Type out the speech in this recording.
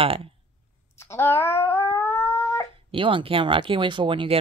You on camera. I can't wait for when you get